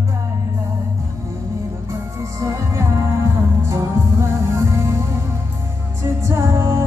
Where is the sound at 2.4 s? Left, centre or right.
Right.